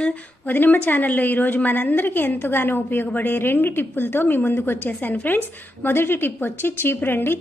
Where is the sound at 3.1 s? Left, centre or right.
Left.